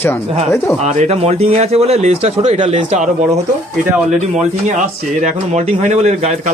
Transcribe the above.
হ্যাঁ, তাই তো? আর এটা মল্টিং এ আছে বলে লেজটা ছোট, এটা লেজটা আরো বড় হতো। এটা অলরেডি মল্টিং এ আসছে, এর এখনো মল্টিং হয়নি বলে এর গায়ের।